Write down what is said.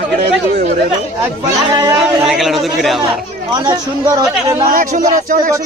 তাহলে খেলাটা দূর করে আবার। অনেক সুন্দর হচ্ছে না? অনেক সুন্দর হচ্ছে, অনেক।